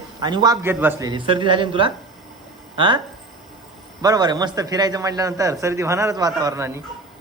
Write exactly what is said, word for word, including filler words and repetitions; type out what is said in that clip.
आणि वाफ घेत बसलेली. सर्दी झाली ना तुला? हा, बरोबर आहे. मस्त फिरायचं म्हटल्यानंतर सर्दी होणारच वातावरणाने.